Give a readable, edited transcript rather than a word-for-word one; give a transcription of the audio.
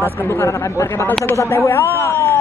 काबू करना एम्पायर के बगल से गुजरते हुए।